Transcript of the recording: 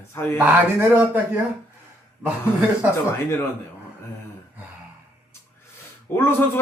4위에 많이 내려왔다, 기아. 많이 진짜 많이 내려왔네요. 예. 올로 선수가.